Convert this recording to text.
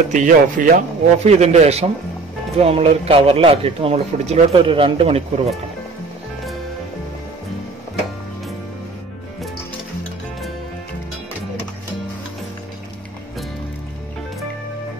തീ ഓഫ് ചെയ്യുക. ഓഫ് ചെയ്തതിന് ശേഷം ഇത് നമ്മളൊരു കവറിലാക്കിയിട്ട് നമ്മൾ ഫ്രിഡ്ജിലോട്ട് ഒരു 2 മണിക്കൂർ വെക്കണം.